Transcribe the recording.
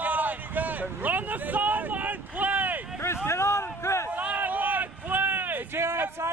Run the sideline play! Chris, get on him, Chris! Sideline play! Hey, JR,